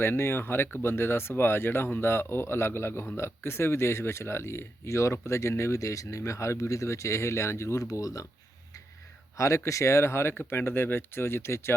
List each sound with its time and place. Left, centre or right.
0.0 s speech: left
9.4 s speech: left